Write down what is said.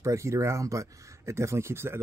Spread heat around, but it definitely keeps it at